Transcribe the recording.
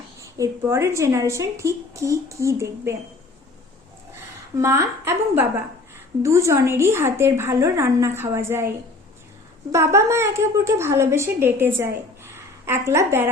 এর পরের জেনারেশন ঠিক কি কি দেখবে। মা এবং বাবা দুজনেরই হাতের ভালো রান্না খাওয়া যায়। বাবা মা একে অপরকে ভালোবেসে ডেটে যায়, একলা।